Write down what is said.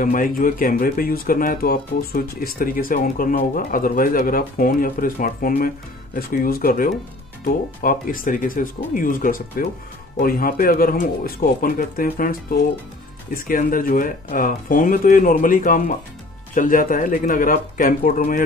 Mic जो है कैमरे पे यूज़ करना है तो आपको स्विच इस तरीके से ऑन करना होगा। अदरवाइज अगर आप फ़ोन या फिर स्मार्टफोन में इसको यूज़ कर रहे हो तो आप इस तरीके से इसको यूज़ कर सकते हो। और यहाँ पे अगर हम इसको ओपन करते हैं फ्रेंड्स तो इसके अंदर जो है फ़ोन में तो ये नॉर्मली काम चल जाता है, लेकिन अगर आप कैमकॉर्डर में या